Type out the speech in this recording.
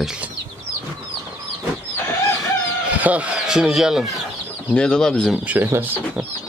Değil. Ha, şimdi gelin. Nerede la bizim şeyler?